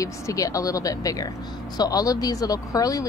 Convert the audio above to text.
To get a little bit bigger. So all of these little curly